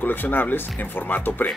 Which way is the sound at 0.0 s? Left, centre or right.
Left.